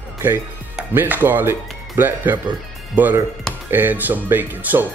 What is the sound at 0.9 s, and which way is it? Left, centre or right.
Speech, right.